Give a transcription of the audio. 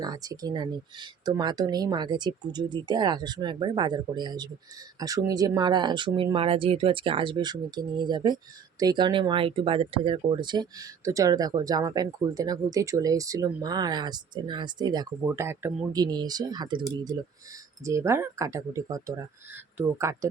আছে কি না নেই। তো মা তো নেই, মা গেছে পুজো দিতে, আর আসার সময় একবারে বাজার করে আসবে। আর সুমির মারা যেহেতু আজকে আসবে, সুমিকে নিয়ে যাবে, তো এই কারণে মা একটু বাজার টাজার করেছে। তো চলো দেখো, জামা প্যান্ট খুলতে না খুলতেই চলে এসেছিলো মা, আর আসতে না আসতেই দেখো গোটা একটা মুরগি নিয়ে এসে হাতে ধরিয়ে দিল যে এবার কাটাকুটি কর তোরা। তো কাটতে।